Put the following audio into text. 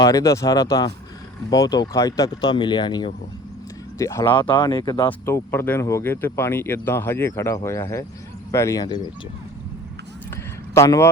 سہارے دا سہارا تاں بہت اوکھا، اج تک تاں ملیا نہیں اوہ۔ تے حالات آہ نیں کہ 10 توں اپر دن ہو گئے تے پانی ایداں ہجے کھڑا ہویا ہے پیلیاں دے وچ۔ دھنواد۔